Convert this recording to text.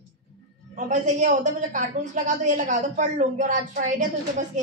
और बस ये होता है मुझे कार्टून्स लगा दो, ये लगा दो, पढ़ लूंगी। और आज फ्राइडे तो उसे बस।